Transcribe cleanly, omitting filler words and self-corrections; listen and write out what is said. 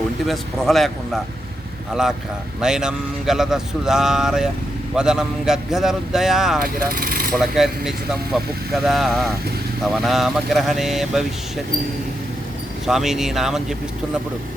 ఒంటి మీద స్పృహ లేకుండా అలా నయనం గలద సుధారయ వదనం గద్గదరుద్దయాగిర పులకర్నిచితం వపుక్కదా తవ నామగ్రహణే భవిష్యతి. స్వామి, నీ నామం జపిస్తున్నప్పుడు